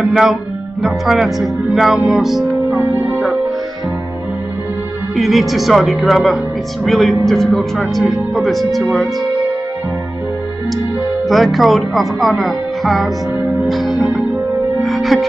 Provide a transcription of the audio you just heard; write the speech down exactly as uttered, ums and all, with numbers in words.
Now, not finance is now most. Oh my God. You need to sort your grammar. It's really difficult trying to put this into words. Their code of honor has. I